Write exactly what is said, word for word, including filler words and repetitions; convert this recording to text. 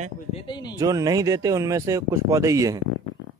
कुछ देते ही नहीं। जो नहीं देते उनमें से कुछ पौधे ये हैं।